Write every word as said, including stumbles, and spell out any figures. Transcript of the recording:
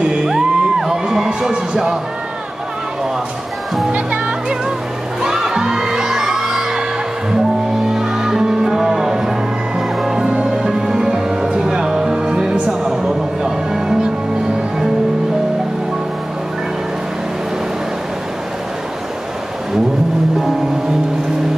好，我们去旁边休息一下啊。哇。哦，我尽量，今天上了好多通告。我。